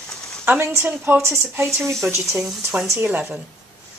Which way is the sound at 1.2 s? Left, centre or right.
Right.